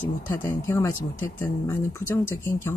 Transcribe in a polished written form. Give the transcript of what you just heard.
못하던, 경험하지 못했던 많은 부정적인 경험.